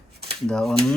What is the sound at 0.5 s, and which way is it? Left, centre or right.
Speech, centre.